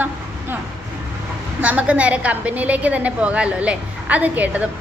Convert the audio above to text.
നമുക്ക് നേരെ കമ്പനിയിലേക്ക് തന്നെ പോകാമല്ലോ അല്ലേ? അത് കേട്ടതും.